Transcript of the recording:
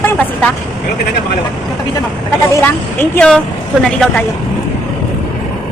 Pa yung Pacita? Meron din na pangalawa. Katabi dyan, ma'am. Katabi lang. Thank you. So, naligaw tayo.